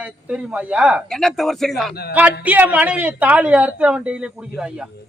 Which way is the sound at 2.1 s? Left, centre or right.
Right.